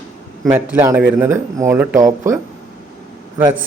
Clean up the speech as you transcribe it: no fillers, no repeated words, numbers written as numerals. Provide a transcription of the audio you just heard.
മെറ്റലാണ് വരുന്നത്. മുകളിൽ top red.